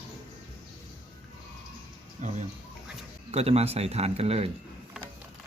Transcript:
เอายัง ก็จะมาใส่ถ่านกันเลย